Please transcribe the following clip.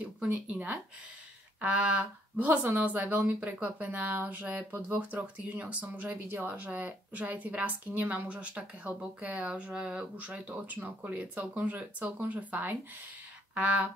Úplne inak. A bola som naozaj veľmi prekvapená, že po 2-3 týždňoch som už aj videla, že aj tie vrásky nemám už až také hlboké a že už aj to očné okolie je celkom že fajn. A